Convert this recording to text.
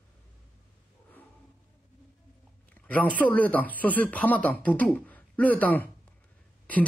རང་སྲོག་བློས་བཏང་། སོ་སོའི་ཕ་མ་དང་བུ་ཕྲུག་བློས་བཏང་།